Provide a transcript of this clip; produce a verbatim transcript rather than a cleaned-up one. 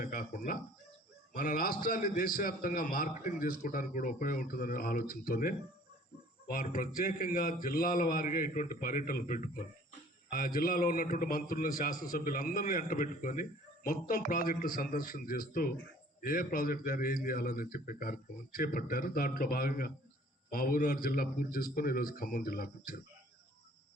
కాకుండా మన రాష్ట్రాన్ని దేశవ్యాప్తంగా మార్కెటింగ్ చేసుకోవడానికి కూడా ఉపయోగం ఉంటుందనే ఆలోచనతోనే వారు ప్రత్యేకంగా జిల్లాల వారీగా ఇటువంటి పర్యటనలు పెట్టుకొని, ఆ జిల్లాలో ఉన్నటువంటి మంత్రులు, శాసనసభ్యులు అందరినీ ఎంటబెట్టుకొని మొత్తం ప్రాజెక్టు సందర్శన చేస్తూ ఏ ప్రాజెక్ట్ దగ్గర ఏం చేయాలని చెప్పే కార్యక్రమం చేపట్టారు. దాంట్లో భాగంగా మహబూబ్నగర్ జిల్లా పూర్తి చేసుకొని ఈరోజు ఖమ్మం జిల్లాకు వచ్చారు.